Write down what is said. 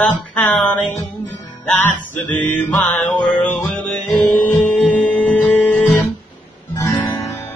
Stop counting, that's the day my world will end.